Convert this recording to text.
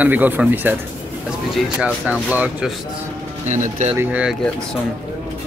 Gonna be good for him, he said. SBG Charlestown vlog, just in a deli here getting some